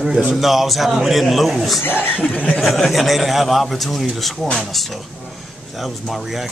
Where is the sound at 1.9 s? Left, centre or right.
Left.